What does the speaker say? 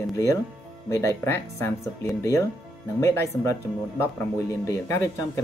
នរៀល មេដាយប្រាក់30លានរៀល និងមេដាយសំរឹទ្ធចំនួន16លានរៀល។ ការរៀបចំកី